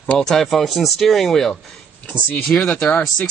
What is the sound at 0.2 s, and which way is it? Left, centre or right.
Speech, centre.